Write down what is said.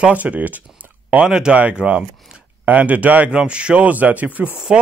Plotted it on a diagram, and the diagram shows that if you